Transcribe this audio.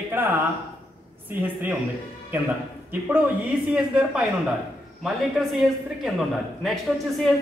ఇక్కడ CH3 ఉంది కింద. ఇప్పుడు ఈ CH దగ్గర పైన ఉండాలి, మళ్ళీ ఇక్కడ CH3 కింద ఉండాలి. నెక్స్ట్ వచ్చి CH.